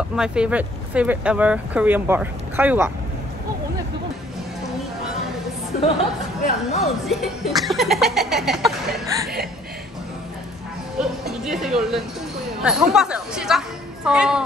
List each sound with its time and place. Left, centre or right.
0.1 s speech: centre
5.7 s speech: left
6.8 s speech: centre
11.0 s speech: centre